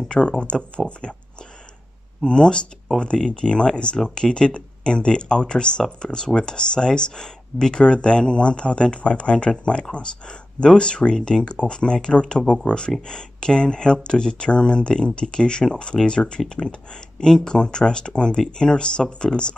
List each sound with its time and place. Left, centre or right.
0.2 s speech: left
0.7 s speech: left
2.2 s speech: left
3.9 s speech: left